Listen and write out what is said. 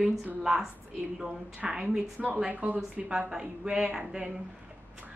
Going to last a long time. It's not like all those slippers that you wear and then